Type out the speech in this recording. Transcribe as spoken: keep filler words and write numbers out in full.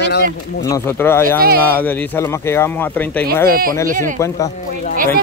Nosotros allá en la Delicia lo más que llegamos a treinta y nueve, ponerle cincuenta.